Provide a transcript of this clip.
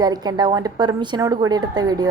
വിചാരിക്കേണ്ട, ഓന്റെ പെർമിഷനോട് കൂടി എടുത്ത വീഡിയോ.